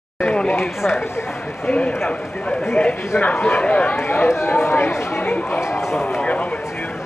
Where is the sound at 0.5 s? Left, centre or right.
Left.